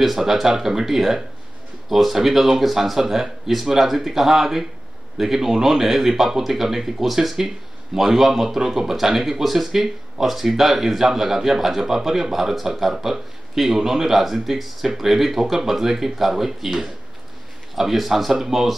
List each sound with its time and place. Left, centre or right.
0.0 s speech: centre